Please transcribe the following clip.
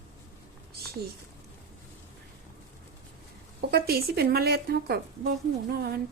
ฉีก ปกติสิเป็นเมล็ดเฮาก็บ่ฮู้เนาะว่ามัน